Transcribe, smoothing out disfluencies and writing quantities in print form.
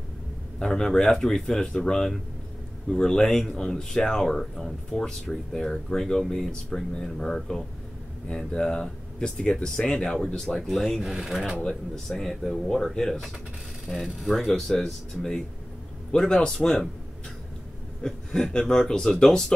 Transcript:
I remember after we finished the run, we were laying on the shower on 4th Street there, Gringo, me, and Springman and Miracle. And just to get the sand out, we're just like laying on the ground, letting the water hit us. And Gringo says to me, "What about a swim?" And Miracle says, "Don't start.